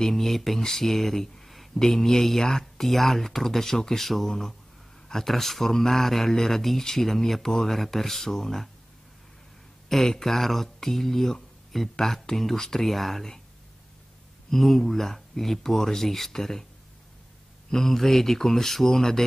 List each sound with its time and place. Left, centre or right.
0.0 s speech: centre
9.8 s speech: centre
14.5 s speech: centre
17.6 s speech: centre